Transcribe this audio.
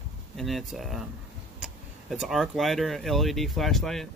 And it's Arclighter LED flashlight.